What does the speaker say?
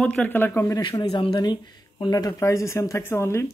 চমৎকার colour combination এই জামদানি ওড়নাটার প্রাইসও সেম থাকছে অনলি।